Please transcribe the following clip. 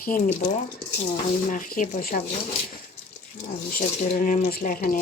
মাখিয়ে নেব, আমি মাখিয়ে বসাবো। আমি সব ধরনের মশলা এখানে।